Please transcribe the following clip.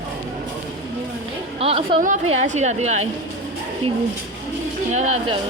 အော်အစုံမဖျားရှိတာတွေ့ရဒီကူရောက်တော့ကြောက်။